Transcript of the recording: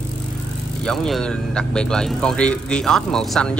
Giống như đặc biệt là con Riot màu xanh.